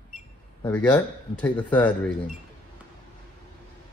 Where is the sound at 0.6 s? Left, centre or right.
Centre.